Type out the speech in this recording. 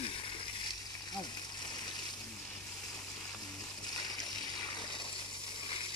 เอ้า